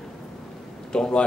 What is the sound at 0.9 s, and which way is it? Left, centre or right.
Speech, left.